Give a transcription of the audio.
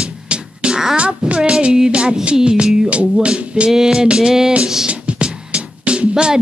I pray that he would finish. But